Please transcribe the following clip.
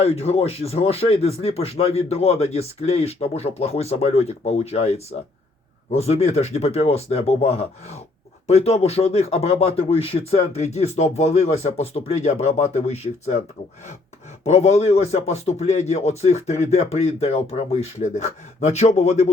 Гроші з грошей не зліпиш навіть дрона, не склеїш, тому що плохой самолётик получается. Розумієте ж, не папіросна бумага. При тому, що у них обрабатывающие центри дійсно обвалилося поступлення обрабатывающих центрів. Провалилося поступлення оцих 3D принтерів промишлених. На чому вони будуть?